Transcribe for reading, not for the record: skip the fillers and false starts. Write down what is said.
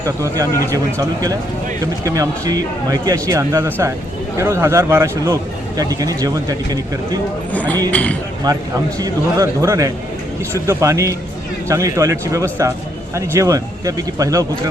तत्वावरती आम्ही हे जेवण चालू केलं आहे. कमीत कमी आमची माहिती अशी, अंदाज असा आहे की रोज 1000-1200 लोक त्या ठिकाणी जेवण त्या ठिकाणी करतील. आणि आमची जी धोरण आहे की शुद्ध पाणी, चांगली टॉयलेटची व्यवस्था आणि जेवण, त्यापैकी पहिला उपक्रम.